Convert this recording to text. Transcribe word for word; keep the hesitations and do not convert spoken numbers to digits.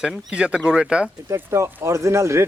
কি জাতের গরু এটা? এটা একটা অরিজিনাল রেড।